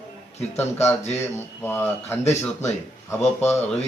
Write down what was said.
कीर्तनकार जे खानदेश रत्न आहे हबप रवी.